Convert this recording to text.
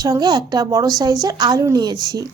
সঙ্গে একটা বড় সাইজের আলু নিয়েছি।